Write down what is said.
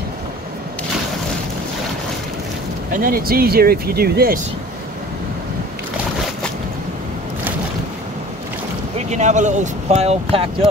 And then it's easier if you do this. We can have a little pile packed up.